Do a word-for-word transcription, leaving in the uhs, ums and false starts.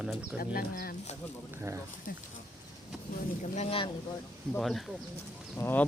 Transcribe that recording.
นั้นก็มี กำลังงาม อ่า บ่อนี่กำลังงามนี่บ่ บ่ กลมๆ อ๋อ